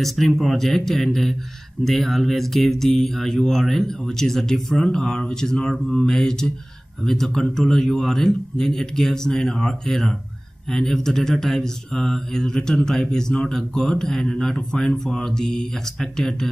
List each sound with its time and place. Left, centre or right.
0.0 s speech: centre